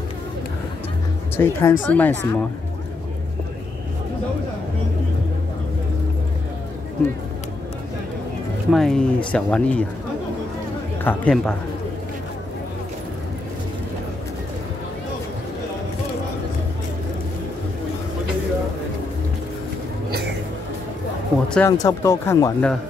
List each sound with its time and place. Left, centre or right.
1.3 s speech: centre
8.7 s speech: centre
11.1 s speech: centre
21.5 s speech: centre